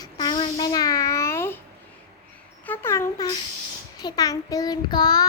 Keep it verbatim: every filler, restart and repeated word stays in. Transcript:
ตังมันไปไหน ถ้าตังไป ให้ตังตื่นก่อน